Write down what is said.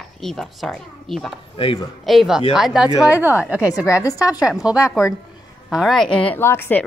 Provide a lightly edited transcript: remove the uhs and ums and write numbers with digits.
Eva, sorry, Eva. Ava. Ava. Yeah, that's what I thought. Okay, so grab this top strap and pull backward. All right, and it locks it.